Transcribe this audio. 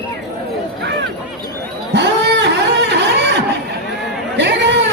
ఆ, ఆ, ఆ! కేక!